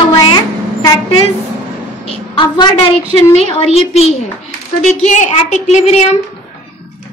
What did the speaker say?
हुआ है, that is upward direction में, और ये P है। तो देखिए एट इक्विलिब्रियम।